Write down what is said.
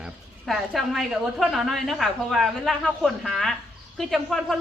ค่ะช่องใหม่ก็อดทนเอาหน่อยนะคะเพราะว่าเวลาเฮาค้นหา คือจังพรพ